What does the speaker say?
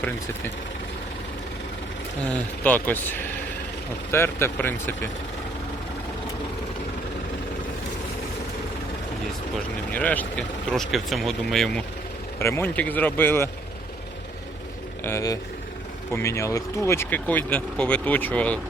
Принципі. Так ось обтерте, в принципі. Є пожнивні рештки. Трошки в цьому году ми йому ремонтик зробили. Поміняли втулочки койде, повиточували.